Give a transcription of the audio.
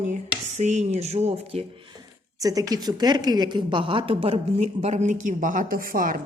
Сині, жовті. Це такі цукерки, в яких багато барвників, багато фарб.